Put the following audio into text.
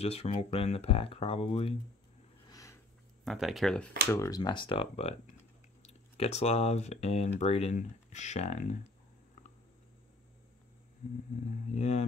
Just from opening the pack, probably. Not that I care the filler's messed up, but Getzlaf and Brayden Schenn. Yeah,